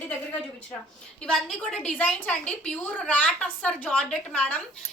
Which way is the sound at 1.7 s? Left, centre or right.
Centre.